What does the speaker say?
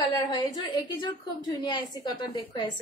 Colour হয় এইযোৰ। এইকেইযোৰ খুব ধুনীয়া এচি কটন দেখুৱাইছো।